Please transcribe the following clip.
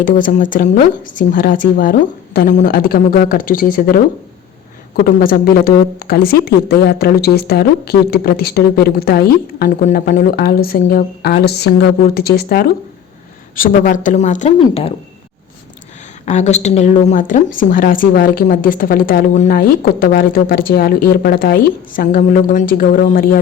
5వ సంవత్సరంలో సింహరాశి వారు ధనమును అధికముగా ఖర్చు చేసెదరు. కుటుంబ సభ్యులతో కలిసి తీర్థయాత్రలు చేస్తారు. కీర్తి ప్రతిష్టలు పెరుగుతాయి. అనుకున్న పనులు ఆలస్యంగా పూర్తి చేస్తారు. శుభవార్తలు మాత్రం వింటారు. ఆగస్టు నెలలో మాత్రం సింహరాశి వారికి మధ్యస్థ ఫలితాలు ఉన్నాయి. కొత్త వారితో పరిచయాలు ఏర్పడతాయి. సంఘంలో మంచి గౌరవ మర్యాద.